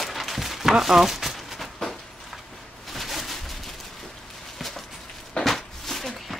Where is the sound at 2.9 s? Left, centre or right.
Centre.